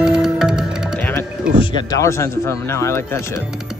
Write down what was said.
Damn it. Ooh, she got dollar signs in front of her now. I like that shit.